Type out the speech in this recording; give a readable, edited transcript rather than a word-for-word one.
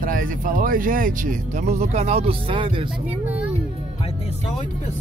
Atrás e fala: oi gente, estamos no canal do Sanderson. Mas tem só 8 pessoas.